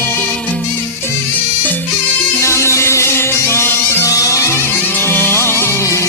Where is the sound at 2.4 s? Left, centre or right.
Left.